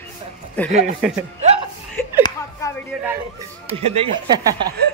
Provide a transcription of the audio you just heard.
पक्का वीडियो डाले। ये देखिए।